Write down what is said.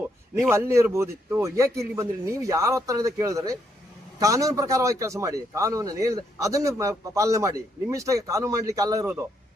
ನೀವು ಅಲ್ಲಿ ಇರ್ಬೋದಿತ್ತು, ಏಕೆ ಇಲ್ಲಿ ಬಂದ್ರಿ? ನೀವು ಯಾರ ಒತ್ತಡದಿಂದ ಕೇಳಿದ್ರೆ ಕಾನೂನು ಪ್ರಕಾರವಾಗಿ ಕೆಲಸ ಮಾಡಿ, ಕಾನೂನನ್ನು ಹೇಳಿದ ಅದನ್ನು ಪಾಲನೆ ಮಾಡಿ. ನಿಮ್ಮಿಷ್ಟ ಕಾನೂನು ಮಾಡ್ಲಿಕ್ಕೆ ಅಲ್ಲ ಇರೋದು.